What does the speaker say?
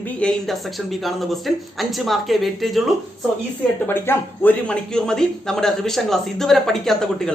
B, A intersection B കാണുന്ന question 5 മാർക്കേ weightage ഉള്ളൂ. So easy ആയിട്ട് പഠിക്കാം. ഒരു മണിക്കൂർ മതി നമ്മുടെ റിവിഷൻ ക്ലാസ്. ഇതുവരെ പഠിക്കാത്ത കുട്ടികൾ.